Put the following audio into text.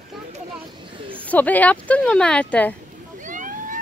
Sobe yaptın mı Mert'e?